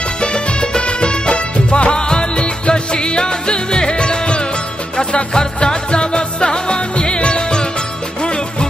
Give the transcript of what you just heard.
पहाली कशी आज वेळ, कसा खर्चाचा बसावा मेळ. गुळ.